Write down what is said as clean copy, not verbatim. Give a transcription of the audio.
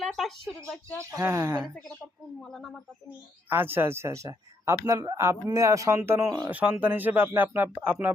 তার শুরুর বাচ্চা। হ্যাঁ। বলেছে কিনা তার কোন মলান আমার কাছে নিয়ে। আচ্ছা আচ্ছা আচ্ছা। আপনি সন্তান হিসেবে আপনি আপনার আপনার।